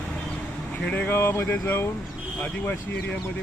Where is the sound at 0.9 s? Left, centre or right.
Left.